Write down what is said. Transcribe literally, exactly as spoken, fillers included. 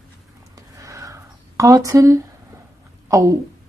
قاتل أو.